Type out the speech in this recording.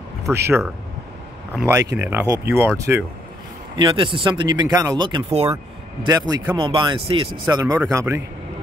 For sure. I'm liking it, and I hope you are too. You know, if this is something you've been kind of looking for, definitely come on by and see us at Southern Motor Company.